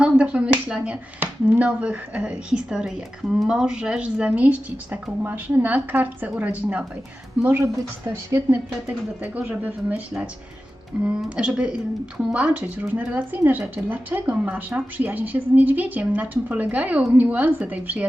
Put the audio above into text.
Do wymyślania nowych historyjek. Możesz zamieścić taką Maszę na kartce urodzinowej. Może być to świetny pretekst do tego, żeby wymyślać, żeby tłumaczyć różne relacyjne rzeczy. Dlaczego Masza przyjaźni się z niedźwiedziem? Na czym polegają niuanse tej przyjaźni?